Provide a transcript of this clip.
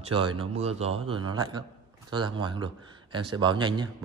Trời nó mưa gió rồi nó lạnh lắm, cho ra ngoài không được. Em sẽ báo nhanh nhé.